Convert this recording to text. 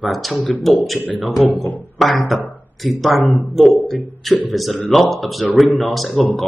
Và trong cái bộ truyện đấy nó gồm có 3 tập. Thì toàn bộ cái chuyện về The Lord of the Ring nó sẽ gồm có.